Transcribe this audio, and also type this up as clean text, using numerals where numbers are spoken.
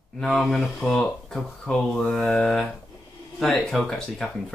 Now I'm going to put Coca-Cola, Diet Coke actually, caffeine free.